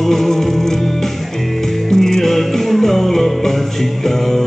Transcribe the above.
Nhớ cú lo lo ba chỉ tao.